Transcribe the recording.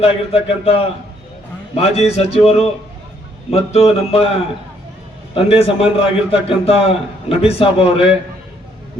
ಆಗಿರ್ತಕ್ಕಂಥ ಮಾಜಿ ಸಚಿವರು ಮತ್ತು ನಮ್ಮ ತಂದೆ ಸಮಾನರಾಗಿರ್ತಕ್ಕಂಥ ನಬಿ ಸಾಬ್ ಅವರೇ.